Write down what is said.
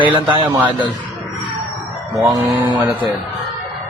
Kailan tayo, mga idol? Mukhang ano to eh.